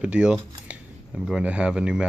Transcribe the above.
of deal. I'm going to have a new